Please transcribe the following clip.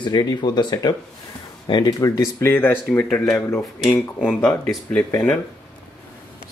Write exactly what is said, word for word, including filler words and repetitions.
Ready for the setup, and it will display the estimated level of ink on the display panel.